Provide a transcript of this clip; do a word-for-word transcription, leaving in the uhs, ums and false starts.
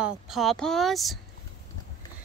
Pawpaws.